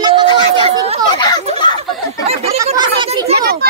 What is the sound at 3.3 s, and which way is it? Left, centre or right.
Speech, right.